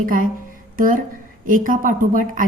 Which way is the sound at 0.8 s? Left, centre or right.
Right.